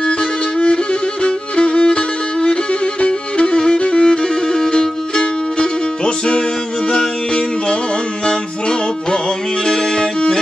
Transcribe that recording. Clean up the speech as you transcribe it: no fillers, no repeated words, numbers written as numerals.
Το σεβδαλήν τον άνθρωπο μη λέτε.